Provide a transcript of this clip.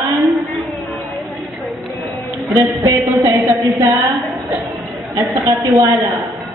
Respeto sa isa't isa, at saka tiwala.